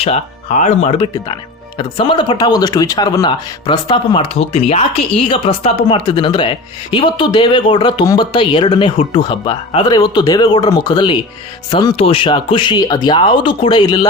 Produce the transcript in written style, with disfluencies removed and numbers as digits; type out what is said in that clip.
ಹಾಳು ಮಾಡಿಬಿಟ್ಟಿದ್ದಾನೆ. ಅದಕ್ಕೆ ಸಂಬಂಧಪಟ್ಟ ಒಂದಷ್ಟು ವಿಚಾರವನ್ನ ಪ್ರಸ್ತಾಪ ಮಾಡ್ತಾ ಹೋಗ್ತೀನಿ. ಯಾಕೆ ಈಗ ಪ್ರಸ್ತಾಪ ಮಾಡ್ತಿದ್ದೀನಿ ಅಂದ್ರೆ, ಇವತ್ತು ದೇವೇಗೌಡರ 92ನೇ ಹುಟ್ಟು ಹಬ್ಬ. ಆದರೆ ಇವತ್ತು ದೇವೇಗೌಡರ ಮುಖದಲ್ಲಿ ಸಂತೋಷ, ಖುಷಿ ಅದ್ಯಾವುದು ಕೂಡ ಇರಲಿಲ್ಲ.